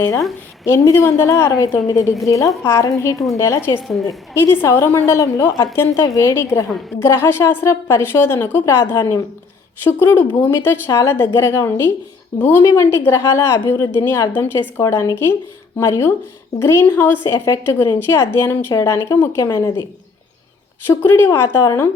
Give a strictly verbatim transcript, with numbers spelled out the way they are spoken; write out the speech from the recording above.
లేదా ఎనిమిది వందల అరవై తొమ్మిది డిగ్రీల ఫారెన్హీట్ ఉండేలా చేస్తుంది. ఇది సౌరమండలంలో అత్యంత వేడి గ్రహం. గ్రహశాస్త్ర పరిశోధనకు ప్రాధాన్యం. శుక్రుడు భూమితో చాలా దగ్గరగా ఉండి భూమి వంటి గ్రహాల అభివృద్ధిని అర్థం చేసుకోవడానికి మరియు green house effect గురించి అధ్యయనం చేయడానికి ముఖ్యమైనది. శుక్రుడి వాతావరణం.